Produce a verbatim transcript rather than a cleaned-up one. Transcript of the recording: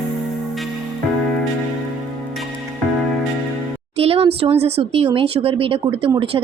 திலவம் ஸ்டோன்ஸை சுற்றியுமே sugar பீடை கொடுத்து முடிச்சது.